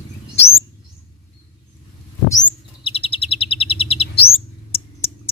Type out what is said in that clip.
(no speech)